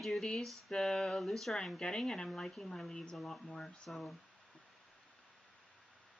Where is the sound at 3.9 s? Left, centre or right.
Centre.